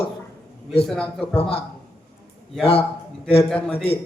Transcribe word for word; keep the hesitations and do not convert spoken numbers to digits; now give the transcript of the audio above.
व्यसनांचं प्रमाण या विद्यार्थ्यांमध्ये.